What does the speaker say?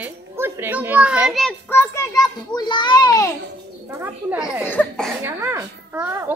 Pregnant है। देखो कैसा फूला है। कहाँ फूला है? यहाँ। हाँ।